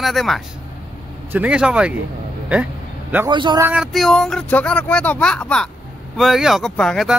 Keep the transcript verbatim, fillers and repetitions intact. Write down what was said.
Nate, Mas. Jenenge sapa iki? Eh? Lah kok iso ora ngerti wong kerja karo kowe to, Pak? Pak. Wah, iki ya kebangetan.